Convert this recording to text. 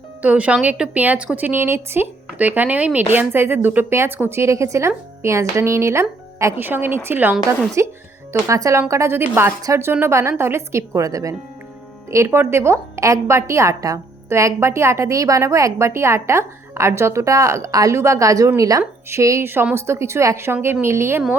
তো সঙ্গে একটু পেঁয়াজ কুচি নিয়ে নিচ্ছি। তো এখানে ওই মিডিয়াম সাইজের দুটো পেঁয়াজ কুচিয়ে রেখেছিলাম, পেঁয়াজটা নিয়ে নিলাম। একই সঙ্গে নিচ্ছি লঙ্কা কুচি। তো কাঁচা লঙ্কাটা যদি বাচ্চার জন্য বানান তাহলে স্কিপ করে দেবেন। এরপর দেব এক বাটি আটা। তো এক বাটি আটা দিয়েই বানাবো। এক বাটি আটা আর যতটা আলু বা গাজর নিলাম সেই সমস্ত কিছু একসঙ্গে মিলিয়ে মোট